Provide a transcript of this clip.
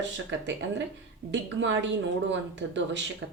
ಅವಶ್ಯಕತೆ, ಅಂದರೆ ಡಿಗ್ ಮಾಡಿ ನೋಡುವಂಥದ್ದು ಅವಶ್ಯಕತೆ.